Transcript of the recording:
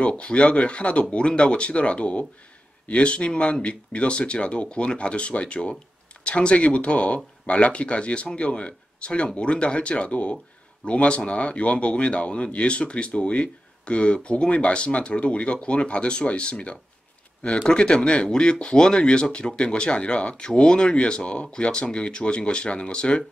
구약을 하나도 모른다고 치더라도 예수님만 믿었을지라도 구원을 받을 수가 있죠. 창세기부터 말라키까지 성경을 설령 모른다 할지라도 로마서나 요한복음에 나오는 예수 그리스도의 그 복음의 말씀만 들어도 우리가 구원을 받을 수가 있습니다. 그렇기 때문에 우리의 구원을 위해서 기록된 것이 아니라 교훈을 위해서 구약 성경이 주어진 것이라는 것을